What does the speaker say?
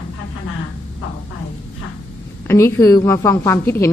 พัฒนาต่อไปค่ะ อันนี้คือมาฟังความคิดเห็น